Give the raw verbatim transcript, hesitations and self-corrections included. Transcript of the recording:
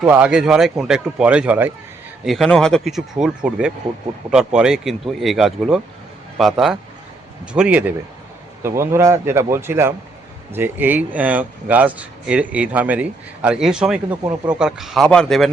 আগে ঝরায়, কোনটা একটু পরে ঝরায়। এখানেও হয়তো কিছু ফুল ফুটবে, ফুল ফুট ফোটার পরেই কিন্তু এই গাছগুলো পাতা ঝরিয়ে দেবে। তো বন্ধুরা, যেটা বলছিলাম যে এই গাছ এর এই ধরনেরই, আর এই সময় কিন্তু কোনো প্রকার খাবার দেবেন।